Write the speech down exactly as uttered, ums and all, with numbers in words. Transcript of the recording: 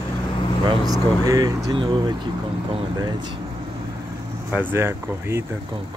Vamos correr de novo aqui com o comandante. Fazer a corrida com o